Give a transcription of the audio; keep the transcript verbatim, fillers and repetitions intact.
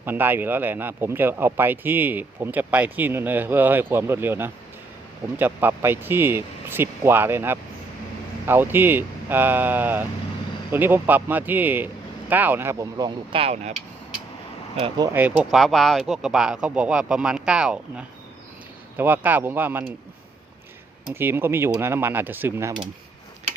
มันได้อยู่แล้วแหละนะ ผมจะเอาไปที่ ผมจะไปที่นู่นเลยเพื่อให้ความรวดเร็วนะ ผมจะปรับไปที่สิบกว่าเลยนะครับ เอาที่เอ่อ ตัวนี้ผมปรับมาที่เก้านะครับ ผมลองดูเก้านะครับ เออพวกไอ้พวกฝาวาล์วไอ้พวกกระบะเขาบอกว่าประมาณเก้านะ แต่ว่าเก้าผมว่ามัน บางทีมันก็ไม่อยู่นะน้ำมันอาจจะซึมนะครับผม